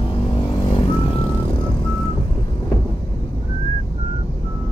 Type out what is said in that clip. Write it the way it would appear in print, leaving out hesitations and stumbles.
(no speech)